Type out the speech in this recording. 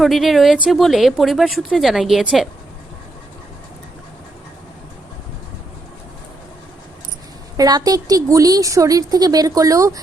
শরীরে রয়েছে বলে পরিবার সূত্রে জানা গিয়েছে। রাতে একটি গুলি শরীর থেকে বের করলেও